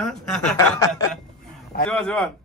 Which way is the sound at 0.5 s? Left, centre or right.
Centre.